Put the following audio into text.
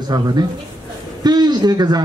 छ भने त्यही 1000।